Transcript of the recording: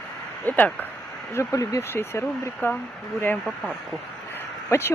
Итак, уже полюбившаяся рубрика «Гуляем по парку». Почему?